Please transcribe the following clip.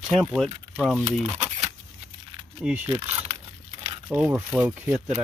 Template from the eShips overflow kit that